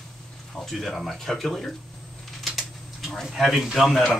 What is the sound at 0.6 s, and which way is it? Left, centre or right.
Speech, centre.